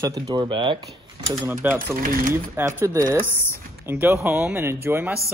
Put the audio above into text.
Shut the door back because I'm about to leave after this and go home and enjoy my